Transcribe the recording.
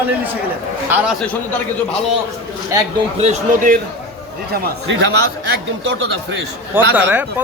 আর আছে সন্ধ্যার কিছু ভালো একদম ফ্রেশ নদীর রিঠা মাছ, একদম তরতাজা ফ্রেশ। পদ্মার, হ্যাঁ?